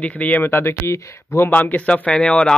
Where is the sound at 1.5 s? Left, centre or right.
Left.